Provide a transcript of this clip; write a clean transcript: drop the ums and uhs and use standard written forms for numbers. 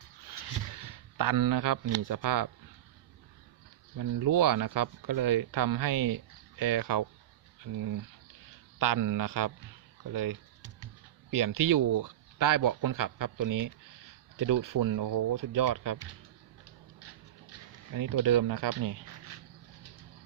ตันนะครับ นี่สภาพ มันรั่วนะครับ ก็เลยทำให้แอร์เขา ตันนะครับ ก็เลย เปลี่ยนที่อยู่ใต้เบาะคนขับครับ ตัวนี้ จะดูดฝุ่นโอ้โหสุดยอดครับ อันนี้ตัวเดิมนะครับนี่